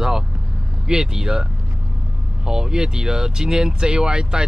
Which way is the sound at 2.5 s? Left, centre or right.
Centre.